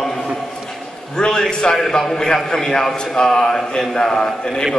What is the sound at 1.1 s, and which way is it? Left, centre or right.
A man's voice, centre.